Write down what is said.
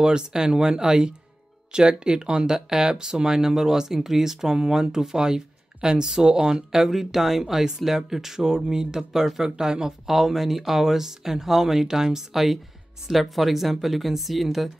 Hours, and when I checked it on the app, so my number was increased from 1 to 5 and so on. Every time I slept, it showed me the perfect time of how many hours and how many times I slept. For example, you can see in the